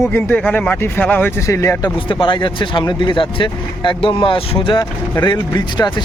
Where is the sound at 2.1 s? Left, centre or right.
Left.